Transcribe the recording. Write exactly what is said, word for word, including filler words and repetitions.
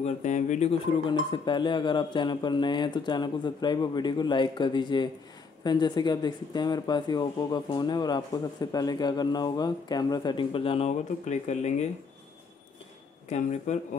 करते हैं। वीडियो को शुरू करने से पहले अगर आप चैनल पर नए हैं तो चैनल को सब्सक्राइब और वीडियो को लाइक कर दीजिए। फ्रेंड्स, जैसे कि आप देख सकते हैं मेरे पास ये ओप्पो का फ़ोन है और आपको सबसे पहले क्या करना होगा, कैमरा सेटिंग पर जाना होगा। तो क्लिक कर लेंगे कैमरे पर।